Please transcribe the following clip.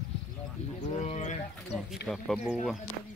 Ó, tilápia boa.